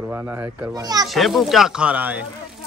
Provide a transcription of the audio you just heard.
करवाना है करवाएं। शेबू क्या खा रहा है?